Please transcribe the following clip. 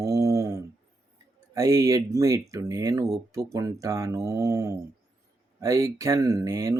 I admit, నేను ఒప్పుకుంటాను. I can, నేను.